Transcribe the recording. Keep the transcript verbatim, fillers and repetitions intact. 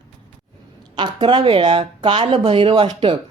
अकरा वेळा कालभैरवाष्टक.